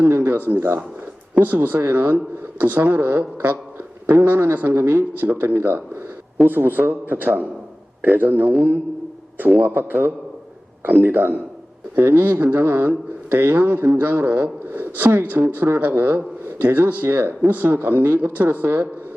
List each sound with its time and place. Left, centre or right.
0.3 s speech: right
9.6 s speech: right
16.4 s a sound: right
17.0 s speech: right